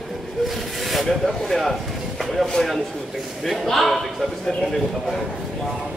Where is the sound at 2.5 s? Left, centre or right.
Centre.